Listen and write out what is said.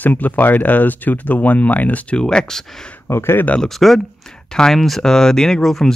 Simplified as 2 to the 1 minus 2x. Okay, that looks good. Times the integral from